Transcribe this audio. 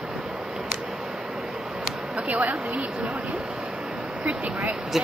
Okay, what else do we need to know again? Critic, right?